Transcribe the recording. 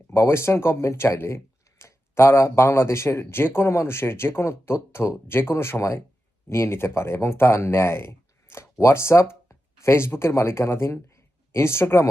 বা western government চাইলে তারা বাংলাদেশের যে কোনো মানুষের যে কোনো তথ্য যে কোনো সময় নিয়ে নিতে পারে এবং তা নেয়। হোয়াটসঅ্যাপ ফেসবুকের মালিকানাধীন, ইনস্টাগ্রামও।